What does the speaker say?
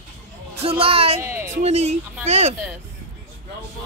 July 25th.